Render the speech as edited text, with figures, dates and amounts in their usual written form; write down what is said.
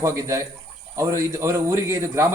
ಹೋಗಿದ್ದಾರೆ. ಅವರು ಇದು ಅವರ ಊರಿಗೆ ಇದು ಗ್ರಾಮ.